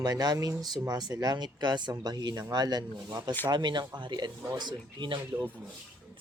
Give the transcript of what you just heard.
Ama namin, sumasalangit ka, sambahin ang ngalan mo, mapasamin ang kaharian mo, sundin ang loob mo.